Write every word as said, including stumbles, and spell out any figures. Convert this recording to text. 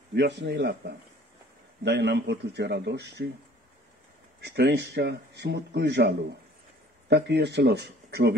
Wiosny i lata. Daje nam poczucie radości, szczęścia, smutku i żalu. Taki jest los człowieka.